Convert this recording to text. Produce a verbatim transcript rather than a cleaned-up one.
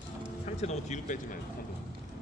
상체 너무 뒤로 빼지 말고 한번.